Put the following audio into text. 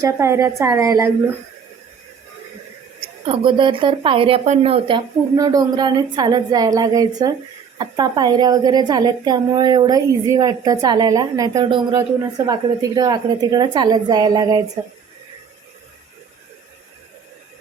पायऱ्या चालायला लागलो. अगोदर तर पायऱ्या पण नव्हत्या, पूर्ण डोंगरानेच चालत जायला लागायचं. आत्ता पायऱ्या वगैरे झाल्यात, त्यामुळे एवढं इझी वाटतं चालायला, नाहीतर डोंगरातून असं वाकडं तिकडं वाकडं तिकडं चालत जायला लागायचं.